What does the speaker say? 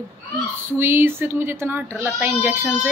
सुई से तो मुझे इतना डर लगता है, इंजेक्शन से।